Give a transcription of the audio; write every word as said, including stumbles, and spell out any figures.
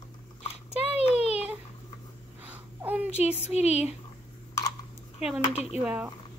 Daddy! O M G, sweetie. Here, let me get you out.